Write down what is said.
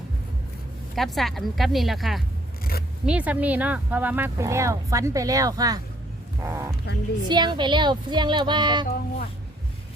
กับสะกับนี่แหละค่ะ มีสำนีเนาะเพราะว่ามักไปแล้วฝันไปแล้วค่ะ ค่ะ ฝันดี เสี่ยงไปแล้วเสี่ยงแล้วว่า ต้องงวด